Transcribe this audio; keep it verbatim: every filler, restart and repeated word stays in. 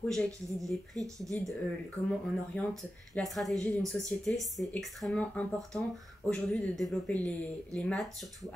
Projets, qui lead les prix, qui lead euh, comment on oriente la stratégie d'une société. C'est extrêmement important aujourd'hui de développer les, les maths, surtout.